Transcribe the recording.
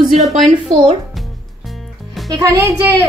0.4। এখানে যে